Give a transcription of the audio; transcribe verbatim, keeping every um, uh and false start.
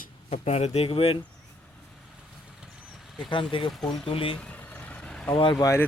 আপনারা দেখবেন, এখান থেকে ফুল তুলি, আবার বাইরে।